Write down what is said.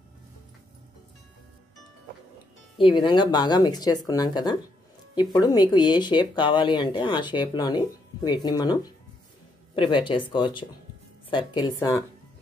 ఈ విధంగా బాగా మిక్స్ చేసుకున్నాం కదా. ఇప్పుడు మీకు ఏ షేప్ కావాలి అంటే ఆ షేప్లోని వీటిని మనం ప్రిపేర్ చేసుకోవచ్చు. సర్కిల్సా,